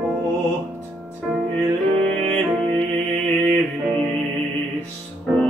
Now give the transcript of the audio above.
Bort til en evig.